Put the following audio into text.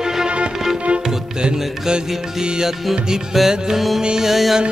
කොතැනක හිටියත් ඉපැදුණු මිය.